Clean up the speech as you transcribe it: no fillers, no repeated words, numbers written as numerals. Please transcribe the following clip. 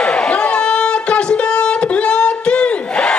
नायक काशीनाथ भिया की।